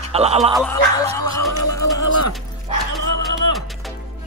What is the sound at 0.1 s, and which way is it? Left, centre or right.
Speech, right.